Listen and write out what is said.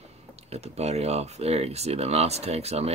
Got the body off there. You can see the NOS tanks I made.